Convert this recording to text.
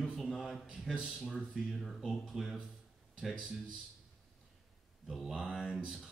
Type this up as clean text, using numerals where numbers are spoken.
Beautiful night, Kessler Theater, Oak Cliff, Texas. The Lions.